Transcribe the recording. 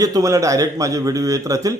तुम्हाला डायरेक्ट माझे व्हिडिओ येत राहतील.